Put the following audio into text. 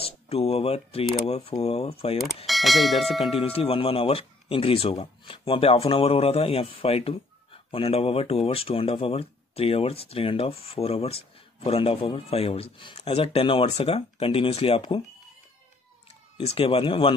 2 hour, 3 hour, 4 hour, 5 hour, ऐसा इधर से continuously 1-1 our increase होगा। वहाँ पे half an hour हो रहा था, यहाँ 5 to 1.5 hour, 2 hours, 2.5 hour, 3 hours, 3.5, 4 hours, 4.5 hour, 5 hours, ऐसा 10 आवर्स का कंटिन्यूसली आपको। इसके बाद में 1।